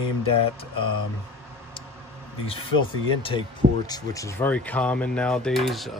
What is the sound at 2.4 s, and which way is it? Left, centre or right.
Speech, centre.